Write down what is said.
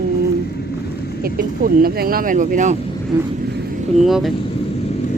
เห็ดเป็นฝุ่นนะพี่น้องเนาะแม่นบ่พี่น้อง ฝุ่นงัว